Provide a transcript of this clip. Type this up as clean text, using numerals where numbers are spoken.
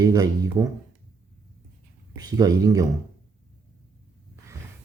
A가 2고 B가 1인 경우.